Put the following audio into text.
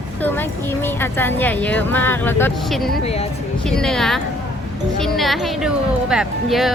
คือเมื่อกี้มีอาจารย์ใหญ่เยอะมาก แล้วก็ชิ้นเนื้อให้ดูแบบเยอะ